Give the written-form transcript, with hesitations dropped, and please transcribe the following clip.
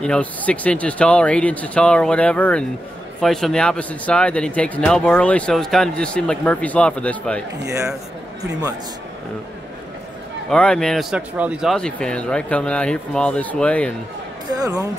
6 inches taller, 8 inches taller or whatever, and fights from the opposite side. Then he takes an elbow early, so it was kind of just seemed like Murphy's Law for this fight. Yeah, pretty much. Yeah. All right, man, it sucks for all these Aussie fans, right, coming out here from all this way. And yeah, long